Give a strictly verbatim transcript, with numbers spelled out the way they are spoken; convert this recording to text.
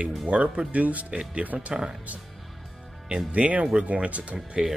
They were produced at different times. And then we're going to compare.